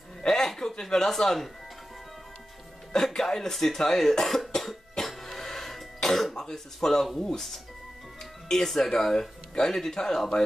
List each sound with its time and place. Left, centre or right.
0.3 s speech: centre
2.9 s speech: centre
4.6 s cough: centre
6.3 s speech: centre
8.5 s speech: centre